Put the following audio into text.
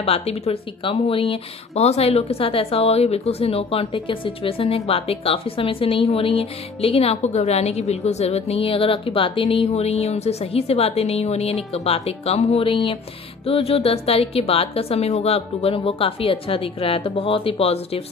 बातें भी थोड़ी सी कम हो रही हैं। बहुत सारे लोग के साथ ऐसा हुआ कि बिल्कुल से नो कांटेक्ट का सिचुएशन है, बातें काफ़ी समय से नहीं हो रही हैं, लेकिन आपको घबराने की बिल्कुल ज़रूरत नहीं है। अगर आपकी बातें नहीं हो रही हैं, उनसे सही से बातें नहीं हो रही हैं, यानी बातें कम हो रही हैं, तो जो 10 तारीख के बाद का समय होगा अक्टूबर में, वो काफ़ी अच्छा दिख रहा है, तो बहुत ही पॉजिटिव।